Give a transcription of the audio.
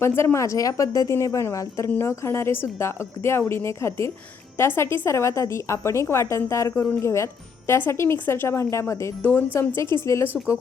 पण जर माझ्या या पद्धतीने बनवाल तर न खाणारे सुद्धा अगदी आवडीने खातील. त्यासाठी सर्वात आधी आपण एक वाटण तयार करून घेऊयात. त्यासाठी मिक्सरच्या भांड्यामध्ये 2 चमचे खिसलेलं सुकं.